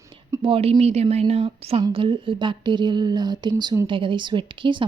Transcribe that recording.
Body మీద ఏమైనా fungal, bacterial things ఉంటాయి కదా, ఈ స్వెట్కి.